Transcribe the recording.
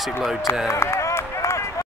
It low down.